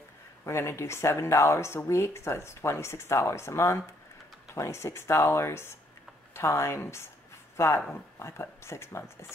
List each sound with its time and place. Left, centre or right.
0.5 s speech: left